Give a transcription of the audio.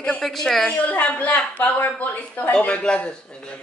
Take a picture. Maybe you'll have luck. Powerball is 200. Oh, my glasses. My glasses.